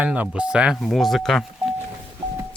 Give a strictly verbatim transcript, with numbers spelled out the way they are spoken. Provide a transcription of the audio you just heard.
Босе, музика.